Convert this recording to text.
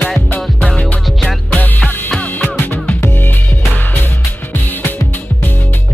Like us, tell me what you tryna do.